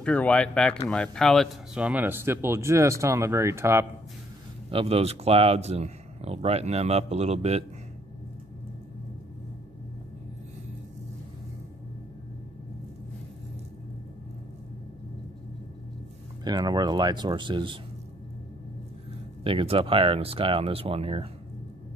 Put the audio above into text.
Pure white back in my palette, so I'm going to stipple just on the very top of those clouds and it'll brighten them up a little bit. Depending on where the light source is. I think it's up higher in the sky on this one here.